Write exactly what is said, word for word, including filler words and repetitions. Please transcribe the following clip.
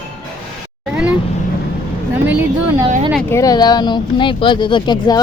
હે ને જમી લીધું ને હવે હે ને ઘેરે જવાનું નહીં પહોંચે તો ક્યાંક જવા.